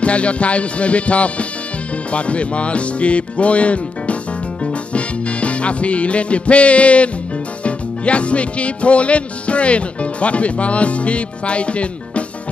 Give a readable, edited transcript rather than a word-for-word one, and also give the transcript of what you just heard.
Tell your times may be tough, but we must keep going. I feeling the pain. Yes, we keep holding strain, but we must keep fighting.